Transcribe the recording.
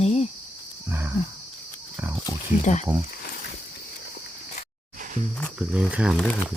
นี่ เอา โอเคครับผม เผึ้งแดงคามเด้อครับ